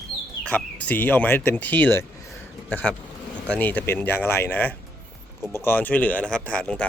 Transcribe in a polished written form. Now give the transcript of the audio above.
ขับสีออกมาให้เต็มที่เลย นะครับแล้วก็นี่จะเป็นยางอะไหล่นะ อุปกรณ์ช่วยเหลือนะครับถาดต่างๆ